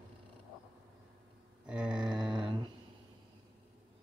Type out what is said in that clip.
And.